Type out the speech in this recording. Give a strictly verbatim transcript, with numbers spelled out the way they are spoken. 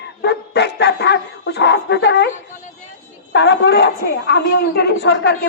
প্রত্যেকটা হসপিটালে তারা পড়ে আছে। আমি ইন্টারিম সরকারকে।